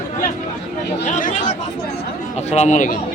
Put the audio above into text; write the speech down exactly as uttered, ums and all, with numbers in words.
আসসালামু আলাইকুম।